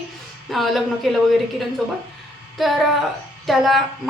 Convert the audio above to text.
लग्न केलं वगैरे किरणसोबत, तर त्याला.